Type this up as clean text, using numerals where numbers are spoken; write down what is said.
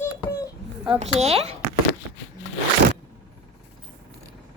Okay.